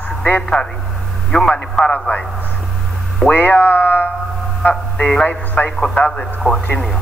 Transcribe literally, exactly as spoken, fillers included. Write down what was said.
Accidentally human parasites where the life cycle doesn't continue.